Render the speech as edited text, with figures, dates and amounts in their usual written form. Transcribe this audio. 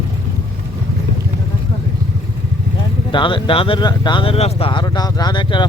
ডানের রাস্তা, আরো ডানে একটা রাস্তা।